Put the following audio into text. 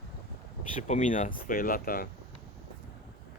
Przypomina swoje lata.